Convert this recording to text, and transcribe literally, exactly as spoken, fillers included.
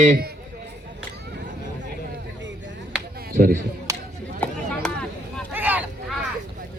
Sorry sir.